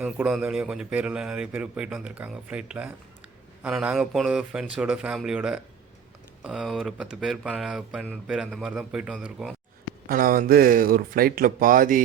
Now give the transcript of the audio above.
எங்கள் கூட வந்தவங்க கொஞ்சம் பேரெல்லாம் நிறைய பேர் போயிட்டு வந்திருக்காங்க ஃப்ளைட்டில். ஆனால் நாங்கள் போனது ஃப்ரெண்ட்ஸோட, ஃபேமிலியோட ஒரு 10 பேர் 12 பேர் அந்த மாதிரி தான் போயிட்டு வந்திருக்கோம். ஆனால் வந்து ஒரு ஃப்ளைட்டில் பாதி.